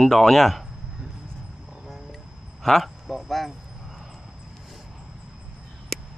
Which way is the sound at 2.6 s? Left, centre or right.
Centre.